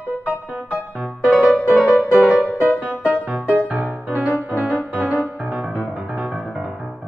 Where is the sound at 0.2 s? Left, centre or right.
Right.